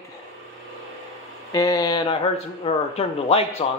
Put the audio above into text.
And I heard some, or turned the lights on.